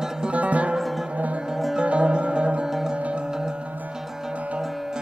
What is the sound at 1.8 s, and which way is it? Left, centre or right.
Music, right.